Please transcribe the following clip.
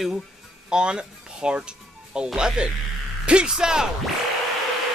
On part 11. Peace out!